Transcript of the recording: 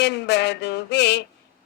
என்பதுவே.